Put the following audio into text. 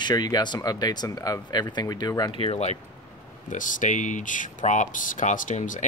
Show you guys some updates of everything we do around here, like the stage, props, costumes.